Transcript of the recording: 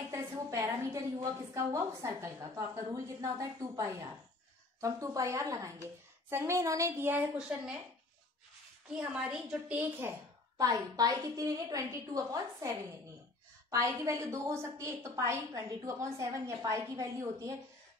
एक तरह से वो पैरामीटर ही हुआ, किसका हुआ, सर्कल का। तो आपका रूल कितना होता है, 2 पाई are, तो हम 2 पाई are लगाएंगे। संग में इन्होंने दिया है क्वेश्चन में कि हमारी जो टेक है पाई, पाई कितनी लेनी है, 22/7 लेनी है। पाई की वैल्यू दो हो सकती है, एक तो पाई 22/7 या पाई की वैल्यू होती है।